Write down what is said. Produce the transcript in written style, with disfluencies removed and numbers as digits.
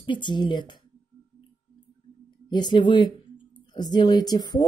С 5 лет. Если вы сделаете.